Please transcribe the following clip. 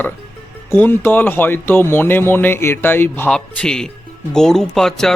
কুন্তল হয়তো মনে মনে এটাই ভাবছে, গরু পাচার।